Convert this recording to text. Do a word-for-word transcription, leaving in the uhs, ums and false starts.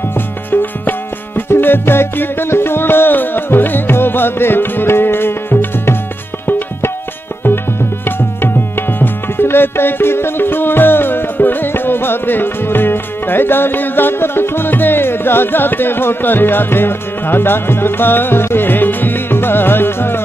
पिछले तै कीतन सोना अपने ओ वादे पूरे, पिछले तै कीतन सोना अपने ओ वादे पूरे। तै जानी जाकत सुन दे जा जाते वोटर आदे, साडा इतबार मीर बादशाह।